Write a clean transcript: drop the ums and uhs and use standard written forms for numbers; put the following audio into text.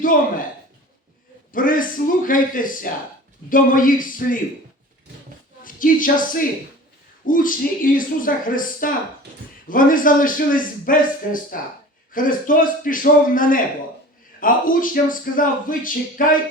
Доме, прислухайтеся до моїх слів. В ті часи учні Ісуса Христа, вони залишились без Христа. Христос пішов на небо, а учням сказав: ви чекайте.